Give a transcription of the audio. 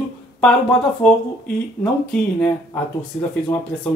para o Botafogo e não quis, né? A torcida fez uma pressão.